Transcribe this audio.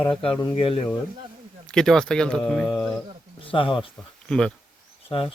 काढून गेल्यावर. किती वाजता गेलता तुम्ही? 6 वाजता. बरं. 6.